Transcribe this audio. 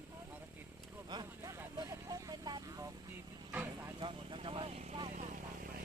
ภารกิจร่วมด้วยช่วยกัน ของทีมยูทูบเบอร์สายลุงพล ไม่ได้เดินทางไป